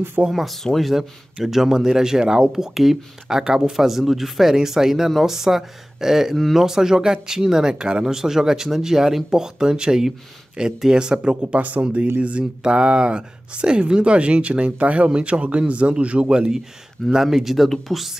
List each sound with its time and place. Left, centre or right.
0.3 s speech: centre; by 11.3 s right
11.5 s speech: right
12.2 s speech: right
17.1 s speech: centre